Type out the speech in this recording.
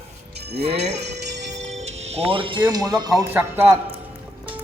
हे कोरचे मुलं खाऊ शकतात.